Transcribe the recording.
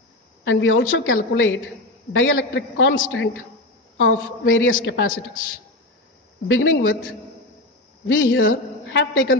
And we also calculate dielectric constant of various capacitors. Beginning with, we here have taken